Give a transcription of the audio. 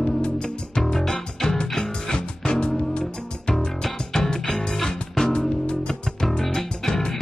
(no speech)